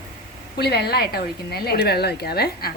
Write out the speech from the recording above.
പുളി വെള്ളമായിട്ടാണ് ഒഴിക്കുന്നത് അല്ലേ? പുളി വെള്ളം ഒഴിക്കാവേ.